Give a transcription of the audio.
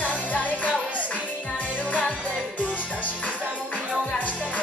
誰かを好きになれるなんて、ふとした仕草も見逃した。